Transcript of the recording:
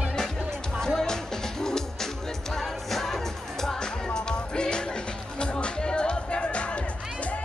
Swing, move to the side, side, rock, reeling. Come on, get up, everybody.